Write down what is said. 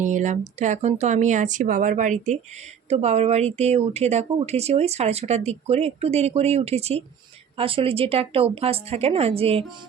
নিয়ে এলাম। তো এখন তো আমি আছি বাবার বাড়িতে। তো বাবার বাড়িতে উঠে দেখো উঠেছি ওই 6:30টার দিক করে, একটু দেরি করেই উঠেছি। আসলে যেটা একটা অভ্যাস থাকে না যে।